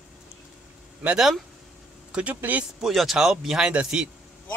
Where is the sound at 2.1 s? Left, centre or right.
Centre.